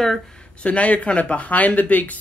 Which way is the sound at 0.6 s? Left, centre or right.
Left.